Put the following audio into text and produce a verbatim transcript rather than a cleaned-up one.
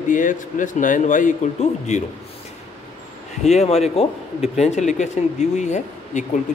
D x plus nine y equal to zero. ये हमारे को डिफरेंशियल इक्वेशन दी हुई है इक्वल टू।